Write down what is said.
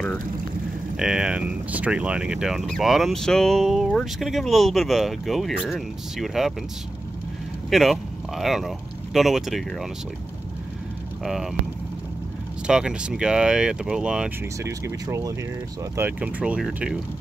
And straight lining it down to the bottom. So we're just gonna give it a little bit of a go here and see what happens. You know, I don't know. Don't know what to do here, honestly. I was talking to some guy at the boat launch and he said he was gonna be trolling here, so I thought I'd come troll here too.